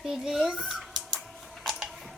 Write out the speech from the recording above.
Filiz.